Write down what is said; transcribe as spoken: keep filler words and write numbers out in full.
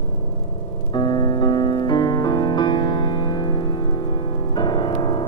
(no speech)